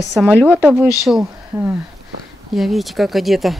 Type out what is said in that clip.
С самолета вышел. Я, видите, как одета.